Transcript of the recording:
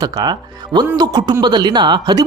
ಒಂದು ಕುಟುಂಬದಲ್ಲಿನ 13.